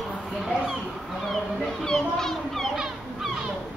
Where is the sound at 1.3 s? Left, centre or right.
Centre.